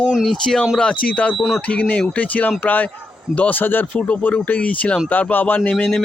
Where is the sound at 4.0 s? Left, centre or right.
Left.